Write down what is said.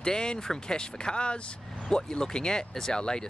Dan from Cash for Cars. What you're looking at is our latest